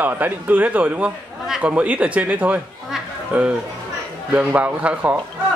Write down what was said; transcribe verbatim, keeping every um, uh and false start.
Ở tái định cư hết rồi đúng không? Vâng ạ. Còn một ít ở trên đấy thôi. Vâng ạ. Ừ. Đường vào cũng khá khó.